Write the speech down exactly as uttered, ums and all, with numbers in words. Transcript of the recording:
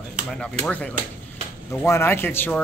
It might not be worth it. Like the one I kicked short.